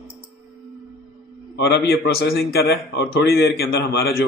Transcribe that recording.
और अब ये प्रोसेसिंग कर रहा है और थोड़ी देर के अंदर हमारा जो